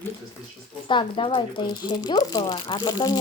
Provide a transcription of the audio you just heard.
Так, давайте ще дюрпала, а потом.